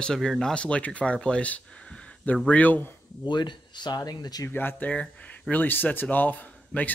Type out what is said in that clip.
Over here, nice electric fireplace. The real wood siding that you've got there really sets it off, makes